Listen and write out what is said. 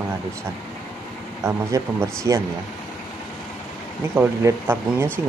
Pengadusan, maksudnya pembersihan ya. Ini kalau dilihat tabungnya sih.